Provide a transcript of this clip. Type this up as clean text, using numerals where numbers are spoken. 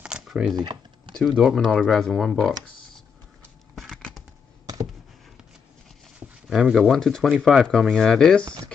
Crazy. Two Dortmund autographs in one box. And we got 1 to 25 coming, and that is